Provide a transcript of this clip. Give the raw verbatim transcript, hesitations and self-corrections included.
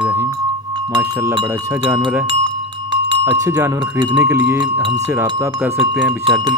रहीम। माशाअल्लाह बड़ा अच्छा जानवर है। अच्छे जानवर ख़रीदने के लिए हमसे राब्ता आप कर सकते हैं। बिशारत।